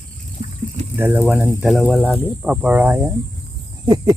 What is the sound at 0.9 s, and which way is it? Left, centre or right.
Speech, centre.